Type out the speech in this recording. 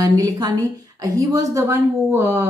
Nilekani, he was the one who